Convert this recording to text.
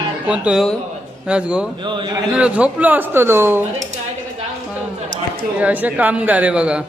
कोणतो ह्यो राजगो? मी झोपलो असतो तो. हे असे कामगार आहे बघा.